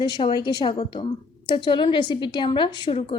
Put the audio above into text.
সবাইকে স্বাগতম। তো চলুন রেসিপিটি আমরা শুরু করি।